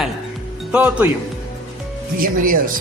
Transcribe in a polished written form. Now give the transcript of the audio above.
Todo tuyo. Bienvenidos.